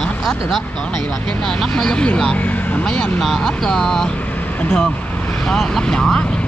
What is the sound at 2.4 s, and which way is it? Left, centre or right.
Vehicle, left.